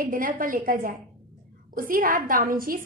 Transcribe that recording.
Dinner पर लेकर जाए। उसी रात दामिंशी।